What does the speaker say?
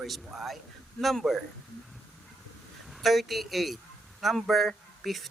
Mo ay number 38, number 50.